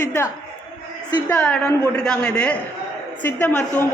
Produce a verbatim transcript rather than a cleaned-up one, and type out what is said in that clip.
சித்தா சித்தா இடம்னு போட்டிருக்காங்க. இது சித்த மருத்துவம்.